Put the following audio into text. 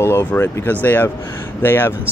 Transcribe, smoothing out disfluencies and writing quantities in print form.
Over it because they have.